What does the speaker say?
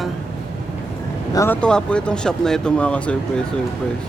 Nakakatuwa po itong shop na ito, mga ka-surprise surprise.